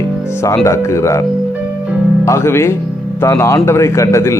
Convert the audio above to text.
சான்றாக்குகிறார். ஆகவே தான் ஆண்டவரை கண்டதில்